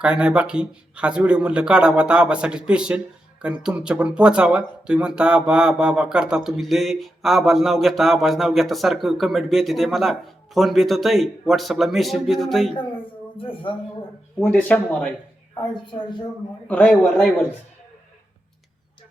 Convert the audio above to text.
काय नाही बाकी. हाच व्हिडिओ म्हणलं काढावा आता आबासाठी स्पेशल, कारण तुमच्या पण पोचावा. तुम्ही म्हणता आबा आबा आबा करता, तुम्ही लय आबाला नाव घेता, आबाचं नाव घेता, सारखं कमेंट बी येते ते मला, फोन बी येत होतंय, व्हॉट्सअपला मेसेज बी येत होतंय. उद्या शनिवार आहे. उद्या शनिवार आहे, रविवार रविवार.